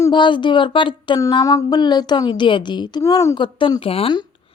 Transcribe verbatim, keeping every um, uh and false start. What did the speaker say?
Voice দিবার পারতেন না, আমাকে বললেই তো আমি দিয়ে দিই, তুমি ওরম করতেন কেন?